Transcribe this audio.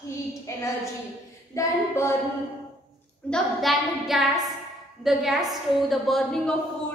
Heat energy. Then burn the gas stove, the burning of food.